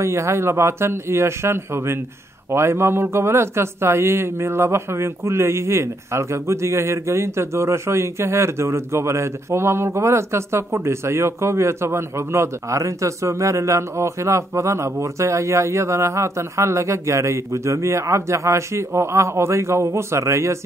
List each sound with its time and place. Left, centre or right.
0.0 s speech: right